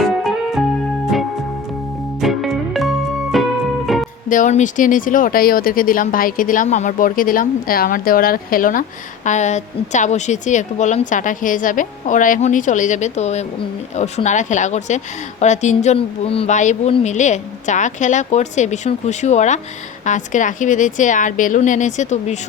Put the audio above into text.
দেওর মিষ্টি এনেছিল, ওটাই ওদেরকে দিলাম, ভাইকে দিলাম, আমার বরকে দিলাম। আমার দেওর আর খেলো না। আর চা বসিয়েছি, একটু বললাম চাটা খেয়ে যাবে, ওরা এখনই চলে যাবে। তো সোনারা খেলা করছে, ওরা তিনজন ভাই বোন মিলে চা খেলা করছে, ভীষণ খুশি ওরা। আজকে রাখি বেঁধেছে আর বেলুন এনেছে, তো ভীষণ।